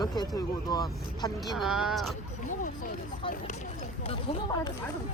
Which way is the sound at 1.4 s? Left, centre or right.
Centre.